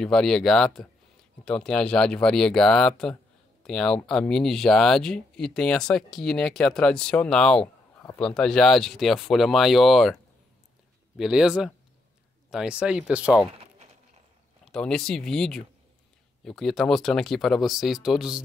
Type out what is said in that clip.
Variegata. Então tem a jade variegata, tem a mini jade e tem essa aqui, né, que é a tradicional, a planta jade, que tem a folha maior. Beleza? Então é isso aí, pessoal. Então nesse vídeo eu queria estar mostrando aqui para vocês todos os